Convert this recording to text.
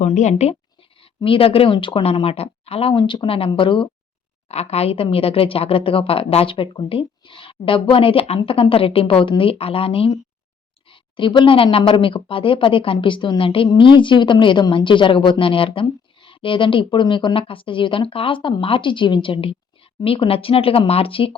అంటే మీ దగ్గరే ఉంచుకోండి అనమాట. అలా ఉంచుకున్న నెంబరు ఆ కాగితం మీ దగ్గరే జాగ్రత్తగా దాచిపెట్టుకుంటే డబ్బు అనేది అంతకంత రెట్టింపు అవుతుంది. అలానే 999 అనే నెంబర్ మీకు పదే పదే కనిపిస్తుందంటే మీ జీవితంలో ఏదో మంచి జరగబోతుందని అర్థం. లేదంటే ఇప్పుడు మీకున్న కష్ట జీవితాన్ని కాస్త మార్చి జీవించండి. మీకు నచ్చినట్లుగా మార్చి.